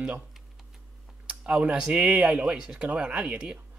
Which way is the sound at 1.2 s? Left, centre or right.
Centre.